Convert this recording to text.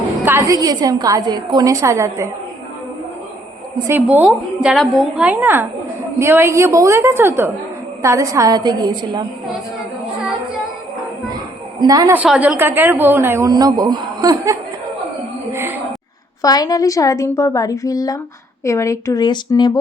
কাজে গিয়েছিলাম, কাজে, কনে সাজাতে। সেই বউ, যারা বউ হয় না, বিয়ে বাড়ি গিয়ে বউ দেখেছো তো, তাদের সাজাতে গিয়েছিলাম। না না, সজল কাকার বউ নয়, অন্য বউ। ফাইনালি সারাদিন পর বাড়ি ফিরলাম, এবার একটু রেস্ট নেব।